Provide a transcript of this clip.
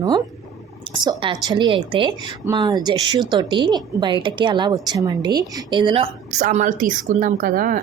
So actually అయితే మా జషు తోటి బయటకి అలా వచ్చామండి. ఏదైనా సామాన్లు తీసుకుందాం కదా.